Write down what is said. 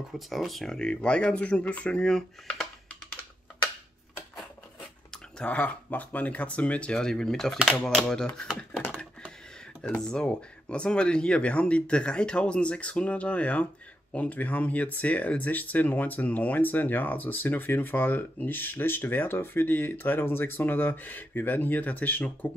Kurz aus. Ja, die weigern sich ein bisschen hier. Da macht meine Katze mit. Ja, die will mit auf die Kamera, Leute. So, was haben wir denn hier? Wir haben die 3600er, ja. Und wir haben hier CL 16, 19, 19, ja. Also es sind auf jeden Fall nicht schlechte Werte für die 3600er. Wir werden hier tatsächlich noch gucken.